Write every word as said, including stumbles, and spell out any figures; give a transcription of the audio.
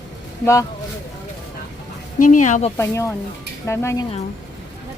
บ่ ยังมีเอาบ่ปลาย่อนได้มายังเอา